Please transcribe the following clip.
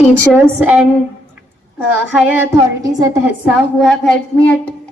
Teachers and higher authorities at HESA who have helped me at